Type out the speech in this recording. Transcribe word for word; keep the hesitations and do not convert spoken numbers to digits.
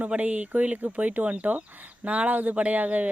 படை கோயிலுக்கு போயிட்டு வந்துட்டோம். நாலாவது படையாக.